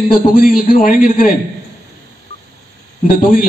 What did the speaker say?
இந்த தொகுதிகளுக்கு வழங்கியிருக்கிறேன். இந்த தொகுதியில்.